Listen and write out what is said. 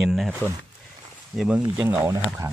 เห็นนะครับต้น เดี๋ยวเบิ่งอีกจังเหงานะครับ ข้าง